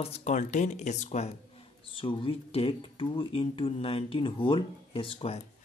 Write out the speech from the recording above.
Contain a square. So we take 2 into 19 whole square.